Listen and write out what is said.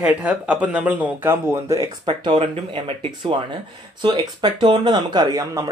Head hub. അപ്പം നമ്മൾ നോക്കാൻ പോകുന്നത് എക്സ്പെക്ടോറന്റും എമെറ്റിക്സും ആണ്. സോ എക്സ്പെക്ടോറന്റ് നമുക്കറിയാം,